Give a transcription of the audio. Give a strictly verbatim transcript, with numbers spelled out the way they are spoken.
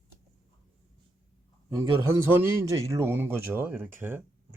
연결한 선이 이제 일로 오는 거죠. 이렇게.